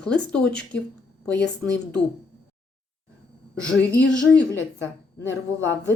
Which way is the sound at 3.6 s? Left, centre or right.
Centre.